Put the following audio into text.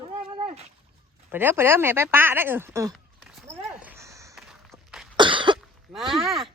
ไปเด้อไปเด้อแม่ไปปะได้อเออ มา